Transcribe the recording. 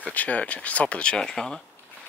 The church, it's top of the church rather.